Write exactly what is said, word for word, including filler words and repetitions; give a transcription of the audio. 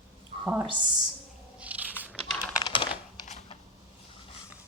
Horse.